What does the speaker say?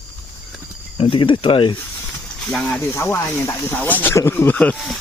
Nanti kita try. Yang ada sawan, yang tak ada sawan.